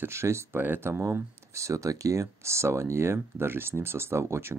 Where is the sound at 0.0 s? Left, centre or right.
Right.